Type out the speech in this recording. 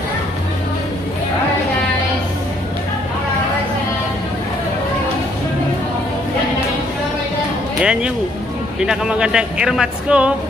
Yan yung pinakamagandang airmats ko.